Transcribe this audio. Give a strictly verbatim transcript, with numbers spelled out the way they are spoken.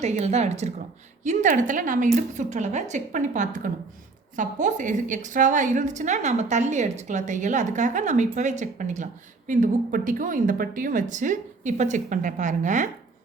தையல் தான் அடிச்சிருக்கிறோம். இந்த இடத்துல நம்ம இடுப்பு சுற்றளவை செக் பண்ணி பார்த்துக்கணும். சப்போஸ் எக்ஸ்ட்ராவாக இருந்துச்சுன்னா நம்ம தள்ளி அடிச்சுக்கலாம் தையல். அதுக்காக நம்ம இப்போவே செக் பண்ணிக்கலாம். இப்போ இந்த புக் பட்டிக்கும் இந்த பட்டியும் வச்சு இப்போ செக் பண்ணுறேன் பாருங்கள்.